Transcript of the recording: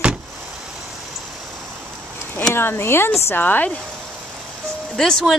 And on the inside, this one